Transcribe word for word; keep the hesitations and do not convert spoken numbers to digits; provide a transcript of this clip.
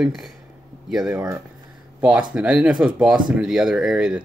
Think, yeah, they are. Boston. I didn't know if it was Boston or the other area that.